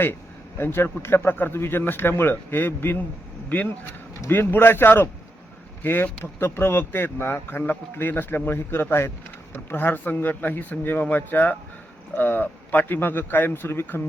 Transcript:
आहे. यांच्यावर कुठल्या प्रकारचं विजन नसल्यामुळं हे बिन बिन बिन बुडाचे आरोप हे फक्त प्रवक्ते आहेत ना, खानला कुठलेही नसल्यामुळे हे करत आहेत. पण प्रहार संघटना ही संजय मामाच्या पाठीमागं कायमस्वरूपी खंबीर.